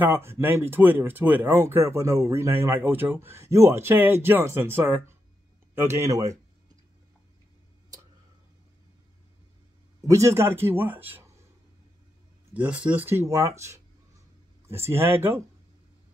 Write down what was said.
Name it Twitter is Twitter. I don't care for no rename like Ocho. You are Chad Johnson, sir. Okay, anyway. We just got to keep watch. Just keep watch and see how it go.